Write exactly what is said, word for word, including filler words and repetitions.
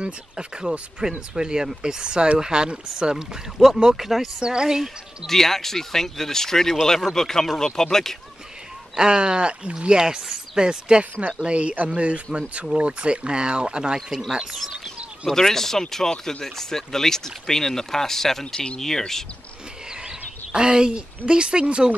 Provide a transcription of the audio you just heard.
And of course, Prince William is so handsome. What more can I say? Do you actually think that Australia will ever become a republic? Uh, yes, there's definitely a movement towards it now, and I think that's... But there is some talk that it's the, the least it's been in the past seventeen years. Uh, these things always